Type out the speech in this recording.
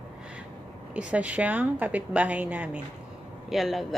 Isa siyang kapitbahay namin. Yalaga.